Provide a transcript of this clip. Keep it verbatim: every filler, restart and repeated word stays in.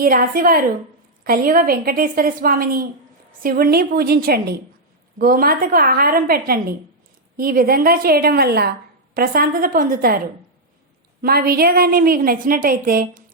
ఈ రాశివారు కలియుగ వెంకటేశ్వర స్వామిని, శివుణ్ణి పూజించండి. గోమాతకు ఆహారం పెట్టండి. ఈ విధంగా చేయడం వల్ల ప్రశాంతత పొందుతారు. మా వీడియో కానీ మీకు నచ్చినట్టయితే.